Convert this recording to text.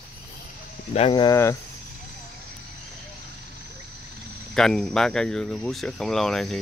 Đang cành ba cây vú sữa khổng lồ này thì.